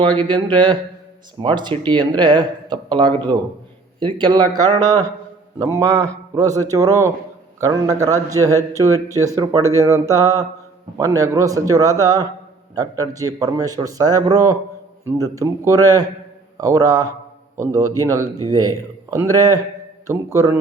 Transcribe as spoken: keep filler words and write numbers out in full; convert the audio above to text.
ಆಗಿದೆ ಅಂದರೆ smart city ಅಂದರೆ ತಪ್ಪಲಾಗದು. ಇದಕ್ಕೆಲ್ಲ ಕಾರಣ ನಮ್ಮ ಗೃಹ ಸಚಿವರು, ಕರ್ನಾಟಕ ರಾಜ್ಯ ಹೆಚ್ಚು ಹೆಚ್ಚು ಹೆಸರು ಪಡೆದಿರುವಂತಹ ಮಾನ್ಯ ಗೃಹ ಸಚಿವರಾದ ಡಾಕ್ಟರ್ ಜಿ ಪರಮೇಶ್ವರ್ ಸಾಹೇಬರು. ಇಂದು ತುಮಕೂರೇ ಅವರ ಒಂದು ಅಧೀನದಲ್ಲಿದೆ. ಅಂದರೆ ತುಮಕೂರನ್ನು.